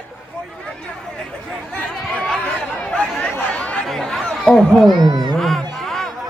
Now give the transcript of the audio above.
โอ้โห